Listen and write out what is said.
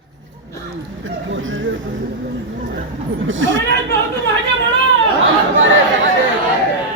अविनाश भाऊ, तुम आगे बढ़ो.